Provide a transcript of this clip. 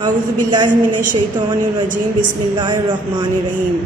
Auzubillahiminash-shaytanir-rajeem. Bismillahir-Rahmanir-Rahim.